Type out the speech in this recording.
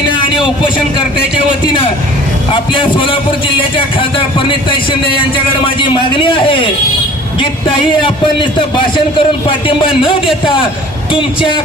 आणि उपोषणकर्त्याच्या वतीनं आपल्या सोलापूर जिल्ह्याच्या खासदार प्रणितीताई शिंदे यांच्याकडे माझी मागणी आहे की ताई, आपण नुसतं भाषण करून पाठिंबा न देता तुमच्या